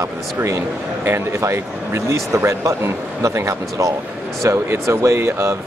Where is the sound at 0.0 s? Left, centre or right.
Right.